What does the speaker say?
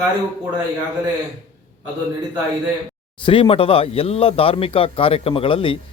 ಕಾರ್ಯವೂ ಕೂಡ ಈಗಾಗಲೇ ಅದು ನಡೀತಾ ಇದೆ. ಶ್ರೀಮಠದ ಎಲ್ಲ ಧಾರ್ಮಿಕ ಕಾರ್ಯಕ್ರಮಗಳಲ್ಲಿ.